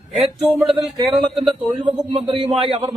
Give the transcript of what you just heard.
ഏറ്റവും കൂടുതൽ കേരളത്തിന്റെ തൊഴിൽ വകുപ്പ് മന്ത്രിയുമായി അവർ.